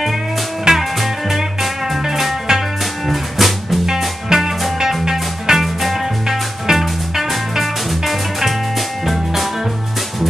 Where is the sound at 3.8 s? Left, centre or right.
Centre.